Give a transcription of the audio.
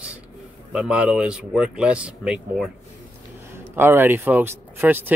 My motto is work less, make more. Alrighty, folks. First